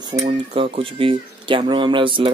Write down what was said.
Phone का कुछ भी कैमरा वैमरा लगा।